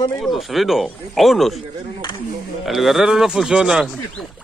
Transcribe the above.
Vámonos, se vino. Vámonos. El guerrero no funciona.